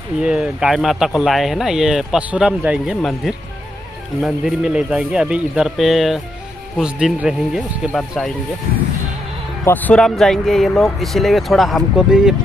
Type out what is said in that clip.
ये गाय माता को लाए हैं ना, ये परशुराम जाएंगे मंदिर, मंदिर में ले जाएंगे। अभी इधर पे कुछ दिन रहेंगे, उसके बाद जाएंगे परशुराम जाएंगे ये लोग। इसीलिए थोड़ा हमको भी।